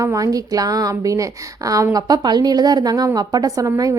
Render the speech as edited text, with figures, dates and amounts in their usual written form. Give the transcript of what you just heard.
வாங்கிக்கலாம் அப்படின்னு. அவங்க அப்பா பழனியில் தான் இருந்தாங்க. அவங்க அப்பாட்ட சொன்னோம்னா.